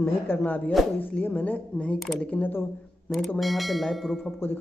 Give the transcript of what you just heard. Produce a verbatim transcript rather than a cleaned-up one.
नहीं करना अभी है, तो इसलिए मैंने नहीं किया। लेकिन नहीं तो नहीं तो मैं यहाँ पे लाइव प्रूफ आपको दिखा।